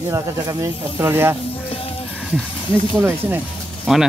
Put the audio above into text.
Inilah kerja kami Australia. Ini si Kuloy sini. Mana?